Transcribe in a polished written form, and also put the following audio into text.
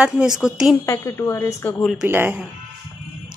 साथ में इसको 3 पैकेट ORS का घोल पिलाए हैं।